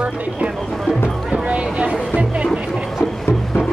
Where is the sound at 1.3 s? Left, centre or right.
Right.